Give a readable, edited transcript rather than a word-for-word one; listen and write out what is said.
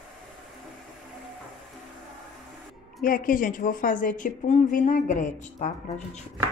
E aqui, gente, eu vou fazer tipo um vinagrete, tá? Pra gente